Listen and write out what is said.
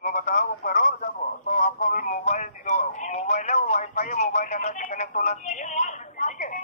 मैं बताऊँ, वो करो जब तो आपका भी मोबाइल जो मोबाइल है वो वाईफाई है, मोबाइल डाटा से कनेक्ट होना चाहिए, ठीक है।